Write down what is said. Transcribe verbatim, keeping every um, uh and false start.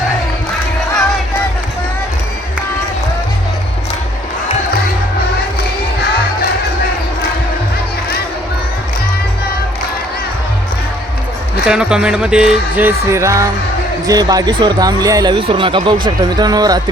मित्रांनो, कमेंटमध्ये जय श्रीराम, जय बागेश्वर धाम लिहायला विसरू नका. बघू शकता मित्रांनो, रात्री.